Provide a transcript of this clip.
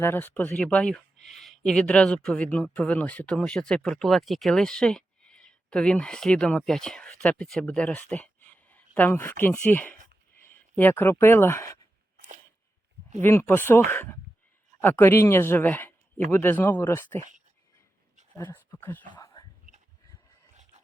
Зараз позгрібаю і відразу повиносю, тому що цей портулак тільки лише, то він слідом опять вцепиться, буде рости. Там в кінці я кропила, він посох, а коріння живе і буде знову рости. Зараз покажу вам.